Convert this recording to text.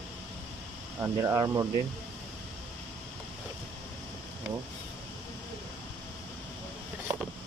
Under Armour din. Oh.